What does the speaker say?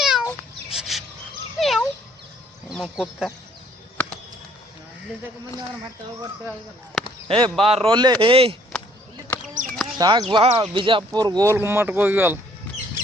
ನಿಮ್ಮ ಕೂತ. ಏ ಬಾರೋಲೆ, ಏಯ್ ಸಾಕ್ ಬಾ. ಬಿಜಾಪುರ್ ಗೋಲ್ ಗುಮ್ಮಟ್ಗೆ ಹೋಗಿವಲ್ಲ.